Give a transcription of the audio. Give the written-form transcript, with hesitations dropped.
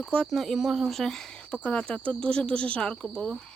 Спекотно і можна вже показати, а тут дуже-дуже жарко було.